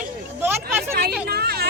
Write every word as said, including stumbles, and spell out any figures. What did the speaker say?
दोन पासून.